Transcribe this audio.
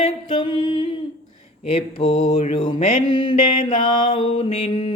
എപ്പോഴും എന്റെ നാവു.